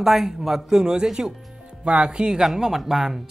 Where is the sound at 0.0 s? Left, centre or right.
Centre.